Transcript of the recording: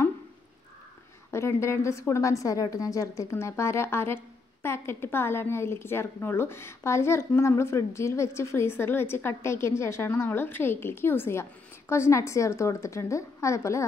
ഒരു രണ്ട് സ്പൂൺ പഞ്ചസാര കേട്ടോ ഞാൻ ചേർത്തേക്കുന്നത്. അപ്പോൾ അര പാക്കറ്റ് പാലാണ് ഞാൻ അതിലേക്ക് ചേർക്കണുള്ളൂ. പാൽ ചേർക്കുമ്പോൾ നമ്മൾ ഫ്രിഡ്ജിൽ വെച്ച് ഫ്രീസറിൽ വെച്ച് കട്ടയാക്കിയതിന് ശേഷമാണ് നമ്മൾ ഷേക്കിലേക്ക് യൂസ് ചെയ്യുക. കുറച്ച് നട്ട്സ് ചേർത്ത് കൊടുത്തിട്ടുണ്ട്. അതേപോലെ.